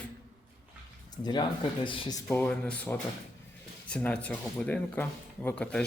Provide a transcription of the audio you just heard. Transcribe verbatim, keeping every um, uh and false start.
Ділянка десь шість з половиною соток. Ціна цього будинка в котеджному.